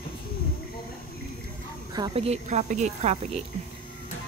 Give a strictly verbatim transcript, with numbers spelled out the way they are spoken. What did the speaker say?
Propagate, propagate, propagate.